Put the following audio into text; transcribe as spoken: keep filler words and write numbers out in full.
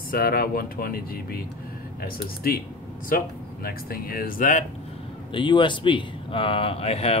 SATA one twenty G B S S D. So next thing is that the U S B. Uh, I have.